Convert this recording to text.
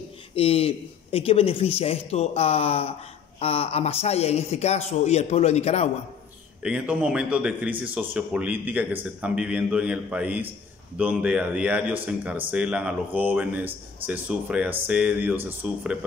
¿En qué beneficia esto a Masaya en este caso y al pueblo de Nicaragua? En estos momentos de crisis sociopolítica que se están viviendo en el país, donde a diario se encarcelan a los jóvenes, se sufre asedio, se sufre